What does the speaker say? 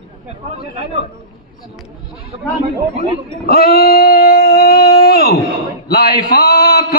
Oh, lai pha.